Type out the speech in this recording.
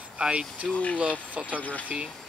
I do love photography.